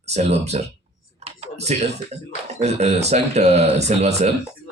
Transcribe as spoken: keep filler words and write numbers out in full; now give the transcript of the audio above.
Selvam sir, Stunt Selva sir.